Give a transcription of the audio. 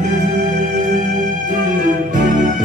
(no speech)